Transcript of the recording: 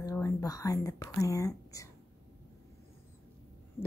Another one behind the plant.